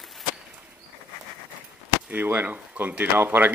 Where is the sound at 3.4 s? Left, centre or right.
Right.